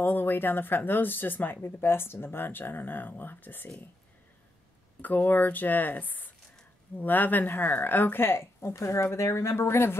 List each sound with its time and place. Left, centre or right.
0.0 s speech: left
5.0 s a woman's voice: left